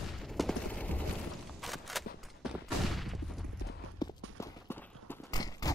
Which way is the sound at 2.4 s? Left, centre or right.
Centre.